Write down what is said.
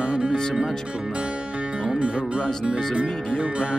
It's a magical night. On the horizon there's a meteorite.